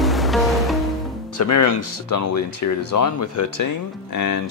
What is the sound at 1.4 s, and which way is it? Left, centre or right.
Speech, left.